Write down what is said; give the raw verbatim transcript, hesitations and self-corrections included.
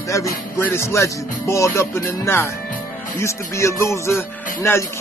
Every greatest legend, balled up in the knot. Used to be a loser, now you